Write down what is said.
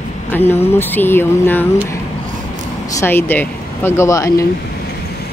Ano, museum ng cider. Paggawaan ng